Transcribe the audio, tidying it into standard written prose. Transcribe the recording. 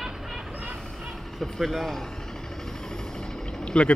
Esta fue la que